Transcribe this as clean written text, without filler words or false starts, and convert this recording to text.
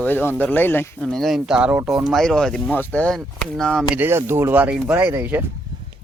હવે જો અંદર લઈ લઈ અને જો એમ તારો ટોન માર્યો હોય મસ્ત ના મીધે ધૂળ વાળીને ભરાઈ રહી છે.